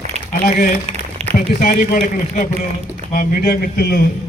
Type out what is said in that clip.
అలాగే ప్రతిసారి కూడా ఇక్కడ వచ్చినప్పుడు మా మీడియా మిత్రులు.